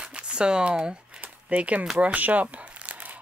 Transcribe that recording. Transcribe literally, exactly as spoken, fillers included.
So they can brush up.